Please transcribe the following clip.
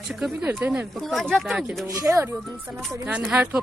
Çıkabilir, dene bakalım. Kullanacaktım. Belki de olur. Şey arıyordum sana söylemiştim. Yani her top.